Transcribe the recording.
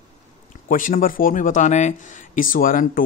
Question number 4 में बताना है ईश्वरन।